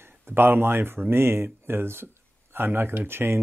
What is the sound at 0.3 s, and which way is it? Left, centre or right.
Speech, right.